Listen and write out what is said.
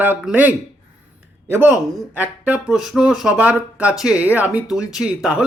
নেই। এবং একটা প্রশ্ন সবার কাছে আমি তুলছি, তাহলে।